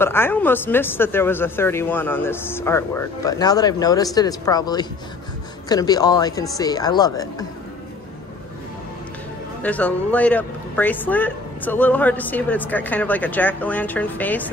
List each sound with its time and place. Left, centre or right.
0.0 s speech: centre
9.6 s a man's voice: centre